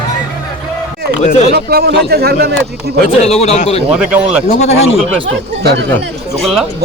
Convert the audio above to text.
জনপ্লাবন হয়েছে ঝাড়গ্রামে আজকে, কি বলবেন? তোমাদের কেমন লাগছে? লোকাল প্রেস তো, লোকাল না?